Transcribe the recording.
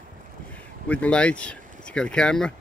With the lights. It's got a camera.